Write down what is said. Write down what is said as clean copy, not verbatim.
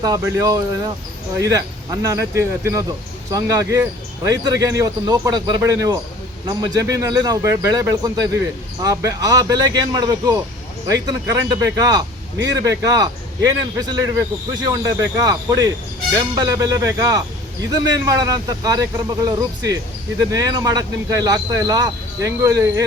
ಬೆಳೆಯೋ ಏನೋ ಇದೆ, ಅನ್ನನೇ ತಿನ್ನೋದು. ಸೊ ಹಂಗಾಗಿ ರೈತರಿಗೆ ಇವತ್ತು ನೋವು ಕೊಡೋಕೆ ಬರಬೇಡಿ ನೀವು. ನಮ್ಮ ಜಮೀನಲ್ಲಿ ನಾವು ಬೆಳೆ ಬೆಳ್ಕೊತಾ ಇದ್ದೀವಿ. ಆ ಬೆಲೆಗೆ ಏನು ಮಾಡಬೇಕು? ರೈತನ ಕರೆಂಟ್ ಬೇಕಾ? ನೀರು ಬೇಕಾ? ಏನೇನು ಫೆಸಿಲಿಟಿ ಬೇಕು? ಕೃಷಿ ಹೊಂಡ ಬೇಕಾ? ಕೊಡಿ. ಬೆಂಬಲ ಬೆಲೆ ಬೇಕಾ? ಇದನ್ನೇನು ಮಾಡೋಣ ಅಂತ ಕಾರ್ಯಕ್ರಮಗಳನ್ನ ರೂಪಿಸಿ. ಇದನ್ನೇನು ಮಾಡೋಕೆ ನಿಮ್ಮ ಕೈಲಿ ಆಗ್ತಾ ಇಲ್ಲ. ಹೆಂಗು.